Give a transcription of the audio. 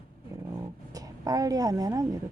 이렇게 빨리 하면은 이렇게.